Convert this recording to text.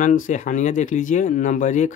से हानियाँ देख लीजिए। नंबर 1।